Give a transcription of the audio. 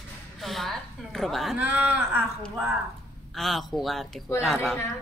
¿Robar? Robar. No, a jugar. Ah, jugar, que jugaba.